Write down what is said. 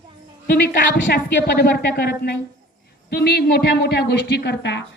तुम्ही का शासकीय पदभरत्या करत नाही? तुम्ही मोठ्या मोठ्या गोष्टी करता.